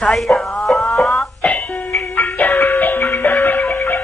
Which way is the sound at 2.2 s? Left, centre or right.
Left.